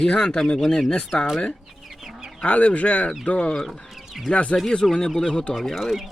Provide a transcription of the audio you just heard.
Гігантами вони не стали, але вже для зарізу вони були готові. Але